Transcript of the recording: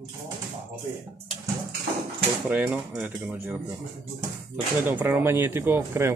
Col freno vedete che non gira più. Sostanzialmente un freno magnetico crea un